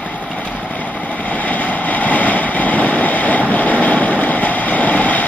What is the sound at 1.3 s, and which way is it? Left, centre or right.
Vehicle, left.